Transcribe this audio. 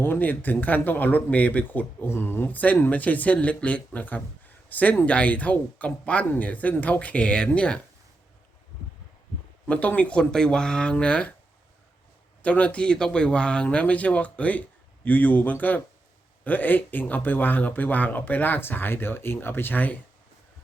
นี่ถึงขั้นต้องเอารถเมล์ไปขุดโอ้โหเส้นไม่ใช่เส้นเล็ก ๆ นะครับ เส้นใหญ่เท่ากำปั้นเนี่ย เส้นเท่าแขนเนี่ย มันต้องมีคนไปวางนะ เจ้าหน้าที่ต้องไปวางนะ ไม่ใช่ว่าเอ้ย อยู่ๆมันก็ เอ้ยเอ็งเอาไปวางเอาไปวางเอาไปลากสายเดี๋ยวเอ็งเอาไปใช้